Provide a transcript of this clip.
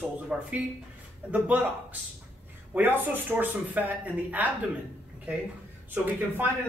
Soles of our feet, the buttocks. We also store some fat in the abdomen, okay? So we can find it